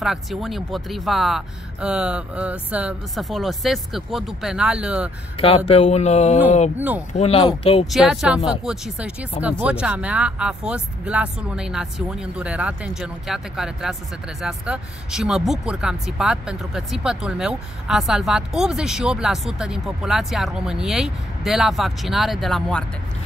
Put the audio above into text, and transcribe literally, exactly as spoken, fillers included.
Infracțiuni împotriva, uh, uh, să, să folosesc codul penal ca pe un, nu, nu, nu. un al tău Ceea ce am personal. făcut, și să știți că Am înțeles. Vocea mea a fost glasul unei națiuni îndurerate, îngenunchiate, care trebuia să se trezească și mă bucur că am țipat, pentru că țipătul meu a salvat optzeci și opt la sută din populația României de la vaccinare, de la moarte.